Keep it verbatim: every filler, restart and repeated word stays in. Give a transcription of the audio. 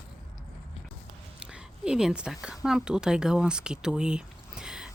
I więc tak, mam tutaj gałązki tui.